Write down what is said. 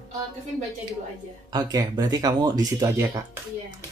Kevin baca dulu aja. Oke, berarti kamu di situ aja ya, Kak. Iya.